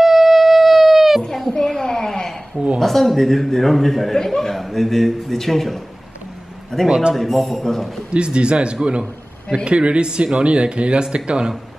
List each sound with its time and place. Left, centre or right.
0.0 s howl: centre
1.2 s a sound: centre
2.8 s speech: centre
6.9 s speech: right
7.2 s speech: centre
8.1 s speech: right